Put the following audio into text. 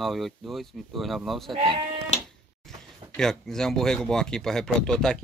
982 229970. Aqui, ó, quiser um borrego bom aqui para reprodutor, tá aqui.